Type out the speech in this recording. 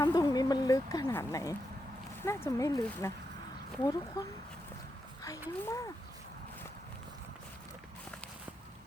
ำตรงนี้มันลึกขนาดไหน น่าจะไม่ลึกนะ โหทุกคน ไข่เยอะมาก